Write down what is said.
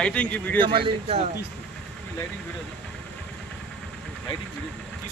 లైటింగ్కి video మళ్ళీ ఇంకా lighting video, lighting video.